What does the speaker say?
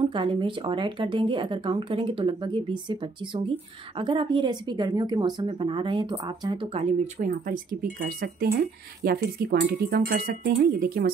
काली मिर्च और ऐड कर देंगे। अगर काउंट करेंगे तो लगभग ये 20 से 25 होंगी। अगर आप ये रेसिपी गर्मियों के मौसम में बना रहे हैं तो आप चाहें तो काली मिर्च को यहाँ पर स्किप भी कर सकते हैं या फिर इसकी क्वांटिटी कम कर सकते हैं। ये देखिए।